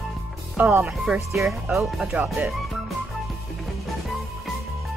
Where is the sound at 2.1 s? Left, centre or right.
Right.